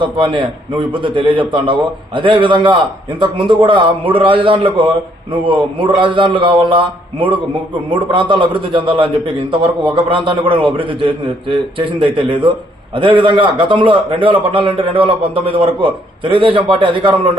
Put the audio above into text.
తత్వాన్ని నువ్వు ఇప్పుడు తెలియజెప్తాండావు. అదేవిధంగా ఇంతకు ముందు కూడా మూడు రాజధానులకు నువ్వు మూడు రాజధానులు కావాలా, మూడు ప్రాంతాలు అభివృద్ధి చెందాలని చెప్పి ఇంతవరకు ఒక ప్రాంతాన్ని కూడా నువ్వు అభివృద్ధి చేసింది అయితే లేదు. అదేవిధంగా గతంలో 2014 నుండి 2019 వరకు తెలుగుదేశం పార్టీ అధికారంలో.